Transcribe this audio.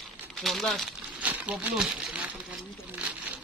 19, 20.